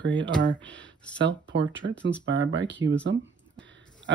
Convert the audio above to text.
Create our self-portraits inspired by Cubism. I